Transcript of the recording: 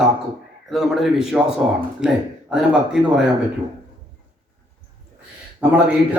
ആക്കും. അത് നമ്മുടെ ഒരു വിശ്വാസമാണ് അല്ലേ? അതിനെ ഭക്തി എന്ന് പറയാൻ പറ്റുമോ? നമ്മളെ വീട്ടിൽ.